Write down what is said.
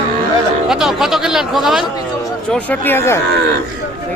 কত কত কিনলেন খোকা ভাই? 64,000।